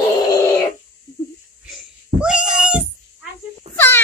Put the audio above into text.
Please.